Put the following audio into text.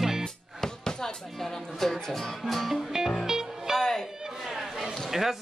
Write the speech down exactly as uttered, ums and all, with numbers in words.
We'll talk about that on the third set. All right. It has.